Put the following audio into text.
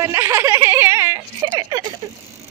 बना रहे हैं।